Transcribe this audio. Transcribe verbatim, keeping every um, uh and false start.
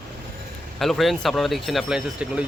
Hello friends, আপনারা দেখছেন appliances technology.